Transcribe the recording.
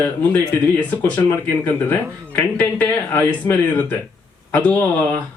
ಮುಂದೆ ಇಟ್ಟಿದ್ವಿ. S question mark ಏನಕ್ಕಂತಂದ್ರೆ ಕಂಟೆಂಟೇ ಆ S ಮೇಲೆ ಇರುತ್ತೆ ಅದು.